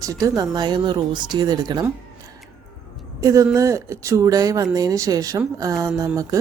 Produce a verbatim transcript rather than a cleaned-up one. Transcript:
വെച്ചിട്ട് നന്നായി ഒന്ന് റോസ്റ്റ് ചെയ്തെടുക്കണം. ഇതൊന്ന് ചൂടായി വന്നതിന് ശേഷം നമുക്ക്.